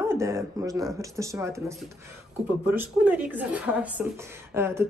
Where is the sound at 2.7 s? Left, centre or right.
Centre.